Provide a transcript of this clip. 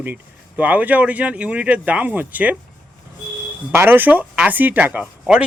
তো আহুজা অরিজিনাল ইউনিটের দাম হচ্ছে 1280 টাকা।